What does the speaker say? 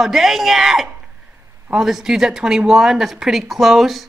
Oh, dang it! Oh, this dude's at 21. That's pretty close.